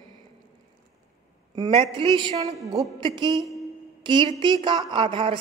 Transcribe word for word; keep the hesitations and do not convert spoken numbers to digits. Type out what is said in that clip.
मैथिली शरण गुप्त की कीर्ति का आधार।